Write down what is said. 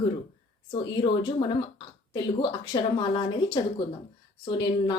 గురు. So ఈరోజు మనం తెలుగు అక్షరమాల అనేది చదువుకుందాం. సో నేను నా